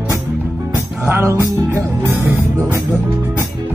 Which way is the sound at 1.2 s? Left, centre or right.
Right.